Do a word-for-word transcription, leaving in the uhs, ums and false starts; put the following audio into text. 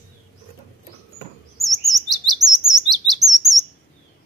(no speech)